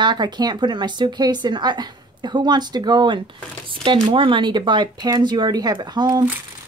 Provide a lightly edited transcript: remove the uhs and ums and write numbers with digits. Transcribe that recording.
I can't put it in my suitcase, and who wants to go and spend more money to buy pens you already have at home?